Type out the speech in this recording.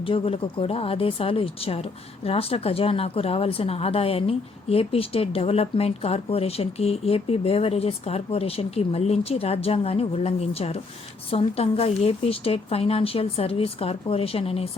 ఉద్యోగులకు కూడా ఆదేశాలు ఇచ్చారు. రాష్ట్ర ఖజానాకు రావాల్సిన ఆదాయాన్ని AP state development కార్పొరేషన్కి, ఏపీ బేవరేజెస్ కార్పొరేషన్కి మళ్లించి రాజ్యాంగాన్ని ఉల్లంఘించారు. సొంతంగా AP state financial service corporation అనే